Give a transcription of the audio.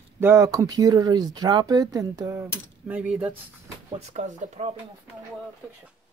The computer is dropped, and maybe that's what's caused the problem of no picture.